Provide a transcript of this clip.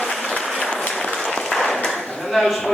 Гриневич.